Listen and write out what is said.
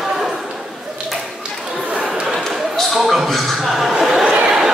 Сколько было?